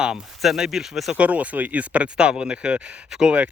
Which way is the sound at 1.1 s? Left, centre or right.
Right.